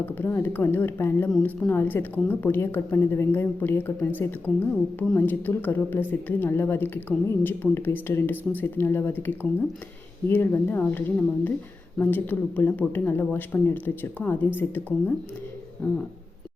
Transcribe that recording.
அதுக்கப்புறம் அதுக்கு வந்து ஒரு பேனில் 3 ஸ்பூன் ஆயில் சேர்த்துக்கோங்க. பொடியாக கட் பண்ணது வெங்காயம் பொடியாக கட் பண்ணி சேர்த்துக்கோங்க. உப்பு, மஞ்சத்தூள், கருவேப்பிலை சேர்த்து நல்லா வதக்கிக்கோங்க. இஞ்சி பூண்டு பேஸ்ட்டு 2 ஸ்பூன் சேர்த்து நல்லா வதக்கிக்கோங்க. ஈரல் வந்து ஆல்ரெடி நம்ம வந்து மஞ்சத்தூள் உப்புலாம் போட்டு நல்லா வாஷ் பண்ணி எடுத்து வச்சுருக்கோம், அதையும் சேர்த்துக்கோங்க.